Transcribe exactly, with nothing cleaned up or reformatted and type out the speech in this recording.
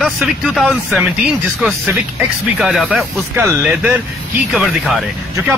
Civic दो हज़ार सत्रह, जिसको सिविक एक्स भी कहा जाता है, उसका लेदर की कवर दिखा रहे हैं, जो कि।